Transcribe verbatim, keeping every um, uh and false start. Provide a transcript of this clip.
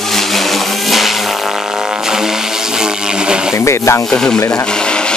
เสียงเบสดังกระหึ่มเลยนะฮะ